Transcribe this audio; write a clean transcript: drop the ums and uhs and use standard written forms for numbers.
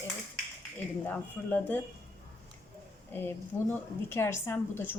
Evet, elimden fırladı. Bunu dikersem bu da çok